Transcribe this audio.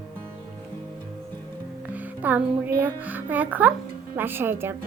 তো আমরা এখন বাসায় যাব।